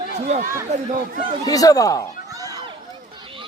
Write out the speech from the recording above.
주야, 끝까지 넣어, 끝까지. 희섭아.